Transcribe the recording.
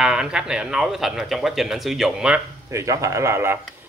Anh khách này anh nói với Thịnh là trong quá trình anh sử dụng á thì có thể là.